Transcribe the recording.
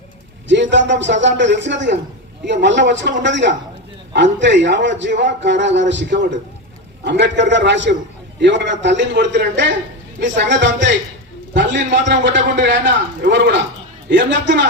జీవితాంతం సజా అంటే తెలుసు కదా, ఇక మళ్ళా వచ్చుకొని ఉండదు ఇక అంతే. యావజ్జీవ కారాగార శిక్ష పడ్డది. అంబేద్కర్ గారు రాశారు, ఎవరైనా తల్లిని కొడుతారంటే మీ సంగతి అంతే, తల్లిని మాత్రం కొట్టకుండా ఆయన ఎవరు కూడా. ఏం చెప్తున్నా?